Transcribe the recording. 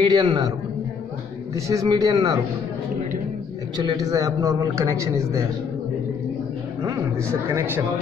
Median nerve. This is median nerve. Actually, it is an abnormal connection is there. This is a connection.